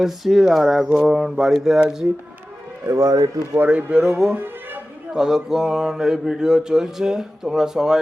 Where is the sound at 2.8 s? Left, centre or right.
Right.